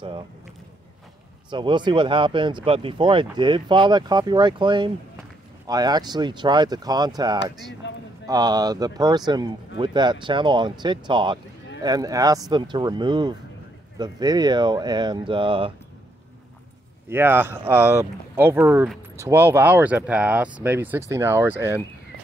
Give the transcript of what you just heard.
So we'll see what happens. But before I did file that copyright claim, I actually tried to contact the person with that channel on TikTok and asked them to remove the video. And over 12 hours had passed, maybe 16 hours, and